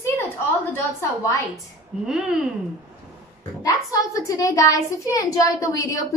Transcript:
See that all the dots are white. That's all for today, guys. If you enjoyed the video,